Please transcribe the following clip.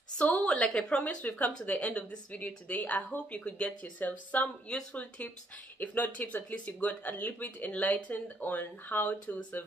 So, like I promised, we've come to the end of this video today. I hope you could get yourself some useful tips. If not tips, at least you got a little bit enlightened on how to survive.